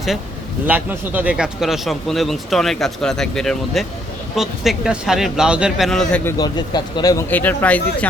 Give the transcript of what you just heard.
লাকনো সুতা দিয়ে কাজ করা সম্পূর্ণ এবং স্টোনের কাজ করা থাকবে এটার মধ্যে। প্রত্যেকটা শাড়ির ব্লাউজের প্যানেলও থাকবে গর্জিয়াস কাজ করা এবং এটার প্রাইস দিচ্ছি।